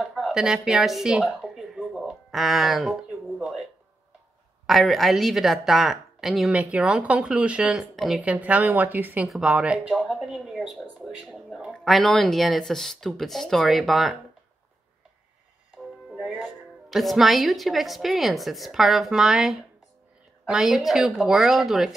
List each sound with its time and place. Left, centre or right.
0.0 s a sound: centre
4.6 s a woman's voice: centre
6.5 s speech: centre
7.9 s speech: centre
8.2 s a woman's voice: centre
10.1 s a sound: centre
11.8 s a woman's voice: centre
16.1 s music: centre
16.9 s a woman's voice: centre